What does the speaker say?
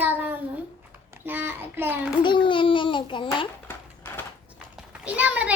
കളറാണ്. ഇതിങ്ങനെ നിൽക്കുന്നേ. പിന്നെ നമ്മൾ.